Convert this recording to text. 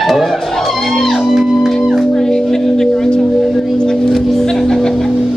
All right.